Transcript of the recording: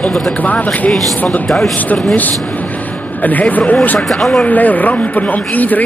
Onder de kwade geest van de duisternis. En hij veroorzaakte allerlei rampen om iedereen.